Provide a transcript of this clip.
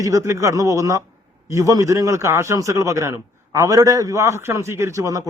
ജീവിതത്തിലേക്ക് കടന്നു പോകുന്ന യുവമിഥുനങ്ങൾക്ക് ആശംസകൾ പകരാനും അവരുടെ വിവാഹക്ഷണം സ്വീകരിച്ചു വന്ന.